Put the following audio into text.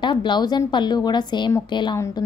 Blouse and పళ్ళు కూడా same ఒకేలా ఉంటుంది.